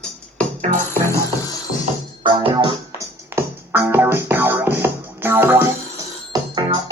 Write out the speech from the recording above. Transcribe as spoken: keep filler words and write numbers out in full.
(no speech)